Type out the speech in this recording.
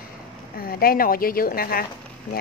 ได้หน่อเยอะๆนะคะ